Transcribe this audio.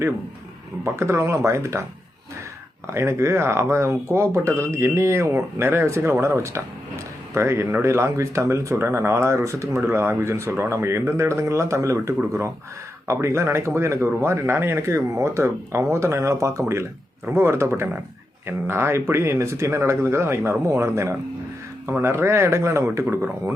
பக்கத்தில் உள்ளவங்களாம் பயந்துட்டாங்க. எனக்கு அவன் கோவப்பட்டதுலேருந்து என்னையே நிறைய விஷயங்களை உணர வச்சுட்டான். இப்போ என்னுடைய லாங்குவேஜ் தமிழ்னு சொல்கிறேன், நான் 4000 வருஷத்துக்கு முன்னாடி உள்ள லாங்குவேஜ்னு சொல்கிறோம். நம்ம எந்தெந்த இடத்துங்கள்லாம் தமிழை விட்டு கொடுக்குறோம் அப்படிங்கலாம் நினைக்கும் போது எனக்கு ஒரு மாதிரி நானே எனக்கு அவன் முகத்தை நான் என்னால் பார்க்க முடியல. ரொம்ப வருத்தப்பட்டேன் நான். நான் எப்படி என்னை சுற்றி என்ன நடக்குதுங்கிறத அன்றைக்கி நான் ரொம்ப உணர்ந்தேன். நான் நம்ம நிறையா இடங்களை நம்ம விட்டு கொடுக்குறோம்.